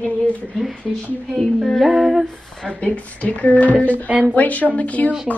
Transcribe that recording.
We can use the pink tissue paper. Yes. Our big stickers. This is Wait, show them the cute